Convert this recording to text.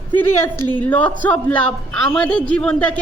Seriously, lots of love. আমাদের জীবনটাকে।